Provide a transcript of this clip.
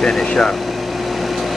Finish up.